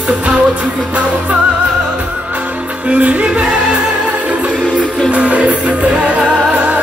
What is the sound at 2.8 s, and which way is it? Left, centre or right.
Music, right.